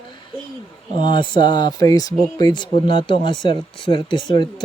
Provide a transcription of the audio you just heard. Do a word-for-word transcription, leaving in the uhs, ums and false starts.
Uh, sa Facebook page po nato nga Swerte Swerte.